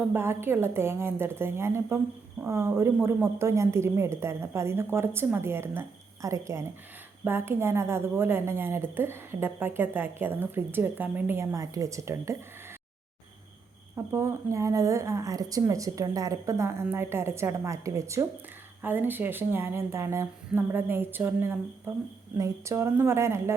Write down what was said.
അപ്പം ബാക്കിയുള്ള തേങ്ങ എന്തെടുത്തത്, ഞാനിപ്പം ഒരു മുറി മൊത്തം ഞാൻ തിരുമ്മി എടുത്തായിരുന്നു. അപ്പോൾ അതിൽ നിന്ന് കുറച്ച് മതിയായിരുന്നു അരയ്ക്കാൻ. ബാക്കി ഞാനത് അതുപോലെ തന്നെ ഞാനെടുത്ത് ഡപ്പാക്കകത്താക്കി അതങ്ങ് ഫ്രിഡ്ജ് വെക്കാൻ വേണ്ടി ഞാൻ മാറ്റി വെച്ചിട്ടുണ്ട്. അപ്പോൾ ഞാനത് അരച്ചും വെച്ചിട്ടുണ്ട്. അരപ്പ് നന്നായിട്ട് അരച്ചവിടെ മാറ്റി വെച്ചു. അതിന് ശേഷം ഞാൻ എന്താണ് നമ്മുടെ നെയ്ച്ചോറിന്, ഇപ്പം നെയ്ച്ചോറെന്ന് പറയാനല്ല,